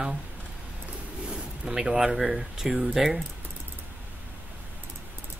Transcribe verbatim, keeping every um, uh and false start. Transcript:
Let me go over to there.